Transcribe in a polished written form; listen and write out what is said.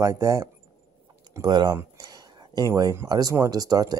Like that. But anyway, I just wanted to start the